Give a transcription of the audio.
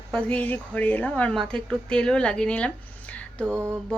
পা ধুয়ে যে ঘরে এলাম, আর মাথায় একটু তেলও লাগিয়ে নিলাম। তো।